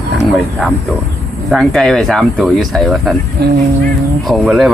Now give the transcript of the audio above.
สั่งไว้สามตัว สั่งไก่ไว้สามตัวอยู่ไสว่าซั่น ผมก็เลย